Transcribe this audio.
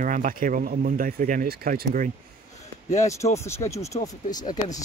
Around back here on Monday for the game, it's Coton Green. Yeah, it's tough. The schedule's tough. Again, it's the